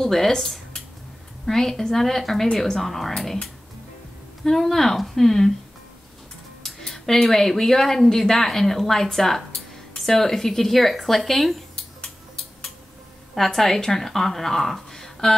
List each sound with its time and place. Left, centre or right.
0.0 s speech: centre
4.5 s speech: centre
6.9 s speech: centre
13.5 s speech: centre